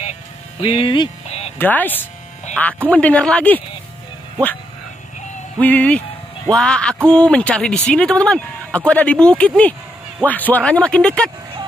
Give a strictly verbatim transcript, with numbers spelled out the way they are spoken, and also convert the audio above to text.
Wih, wih, wih. Guys, aku mendengar lagi. Wah, wih, wih, wih. Wah, aku mencari di sini teman-teman. Aku ada di bukit nih. Wah, suaranya makin dekat.